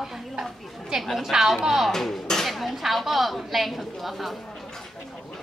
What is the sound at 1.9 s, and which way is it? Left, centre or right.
Speech, centre.